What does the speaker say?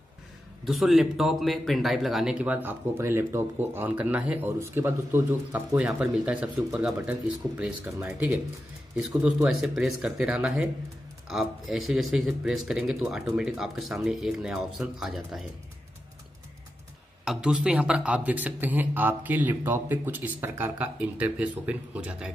दोस्तों लैपटॉप में pen drive लगाने के बाद आपको अपने लैपटॉप को ऑन करना है और उसके बाद दोस्तों जो आपको यहाँ पर मिलता है सबसे ऊपर का बटन, इसको प्रेस करना है, ठीक है। इसको दोस्तों ऐसे प्रेस करते रहना है। आप ऐसे जैसे इसे प्रेस करेंगे तो ऑटोमेटिक आपके सामने एक नया ऑप्शन आ जाता है। अब दोस्तों यहाँ पर आप देख सकते हैं आपके लैपटॉप पे कुछ इस प्रकार का इंटरफेस ओपन हो जाता है।